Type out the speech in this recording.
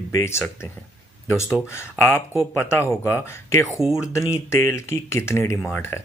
बेच सकते हैं। दोस्तों, आपको पता होगा कि खुर्दनी तेल की कितनी डिमांड है।